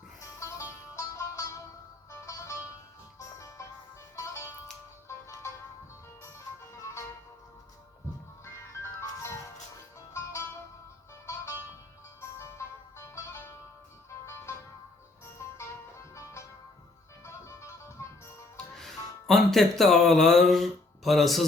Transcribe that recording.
Antep'te ağalar parasız.